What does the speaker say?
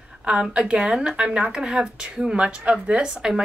Again, I'm not gonna have too much of this.